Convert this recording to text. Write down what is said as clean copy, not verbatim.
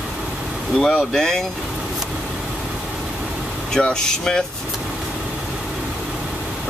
Luol Deng, Josh Smith,